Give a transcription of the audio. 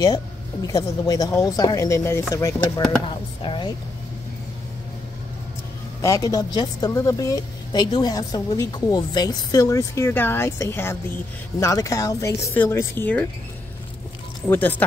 Yep, because of the way the holes are, and then that is a regular birdhouse, all right? Back it up just a little bit. They do have some really cool vase fillers here, guys. They have the Nautical vase fillers here with the